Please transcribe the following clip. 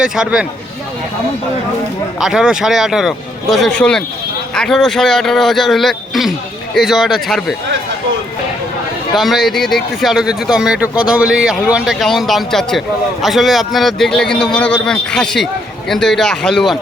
ছাড়বেন? 18, 18.5। দর্শক শোনেন, 18, 18.5 হাজার হলে এই জোড়াটা ছাড়বে। তো আমরা এদিকে দেখতেছি আরও কিছু, তো আমি একটু কথা বলি এই হালুয়ানটা কেমন দাম চাচ্ছে। আসলে আপনারা দেখলে কিন্তু মনে করবেন খাসি, কিন্তু এটা হালুয়ান।